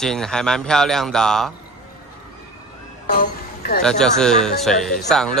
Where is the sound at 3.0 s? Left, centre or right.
Left.